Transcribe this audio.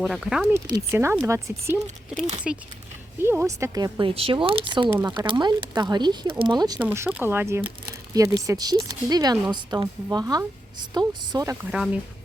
Грамів і ціна 27,30. І ось таке печиво, солона карамель та горіхи у молочному шоколаді 56,90, вага 140 грамів.